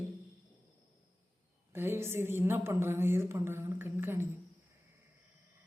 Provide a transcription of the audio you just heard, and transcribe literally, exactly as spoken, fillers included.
தயவு செய்து என்ன பண்ணுறாங்க, ஏது பண்ணுறாங்கன்னு கண்காணிங்க.